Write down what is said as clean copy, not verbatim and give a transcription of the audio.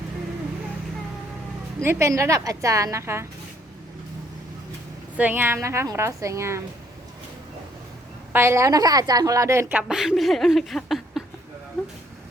นี่เป็นระดับอาจารย์นะคะ สวยงามนะคะของเราสวยงาม ไปแล้วนะคะ อาจารย์ของเราเดินกลับบ้านไปแล้วนะคะ